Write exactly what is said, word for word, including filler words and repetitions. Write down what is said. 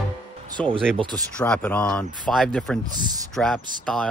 So I was able to strap it on, five different strap styles.